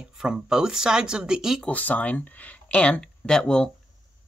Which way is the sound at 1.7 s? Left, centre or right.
Left.